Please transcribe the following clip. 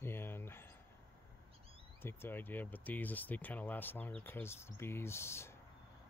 And I think the idea with these is they kind of last longer because the bees